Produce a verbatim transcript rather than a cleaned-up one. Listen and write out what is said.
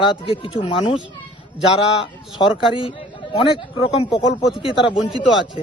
পাড়া থেকে কিছু মানুষ যারা সরকারি অনেক রকম প্রকল্প থেকে তারা বঞ্চিত আছে।